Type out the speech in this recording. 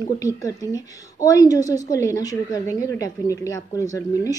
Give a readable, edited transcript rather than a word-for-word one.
को ठीक कर देंगे और इन जूसेस को लेना शुरू कर देंगे तो डेफिनेटली आपको रिजल्ट मिलने।